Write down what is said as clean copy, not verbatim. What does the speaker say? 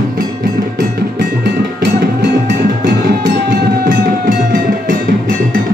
(no speech)